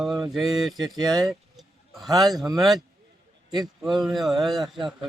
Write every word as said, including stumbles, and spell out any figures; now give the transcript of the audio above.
જઈ રહ્યો છે ત્યારે હાલ હમણાં જ એક કરોડને.